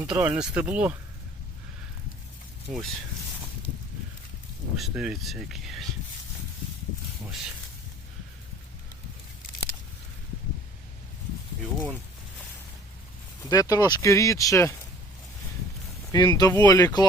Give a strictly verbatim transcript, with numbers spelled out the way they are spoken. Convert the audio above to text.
Центральне стебло. Ось. Ось дивіться, який. Ось. І вон. Де трошки рідше, він доволі класний.